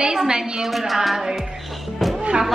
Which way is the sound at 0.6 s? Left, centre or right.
Centre.